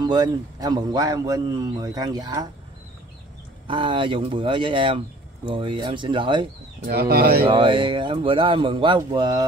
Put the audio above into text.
Em mừng quá, em quên mời khán giả dùng bữa với em, rồi em xin lỗi. Rồi. Em bữa đó em mừng quá.